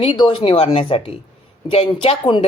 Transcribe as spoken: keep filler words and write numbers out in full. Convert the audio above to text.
दोष निवारण्यासाठी ज्यांच्या कुंड.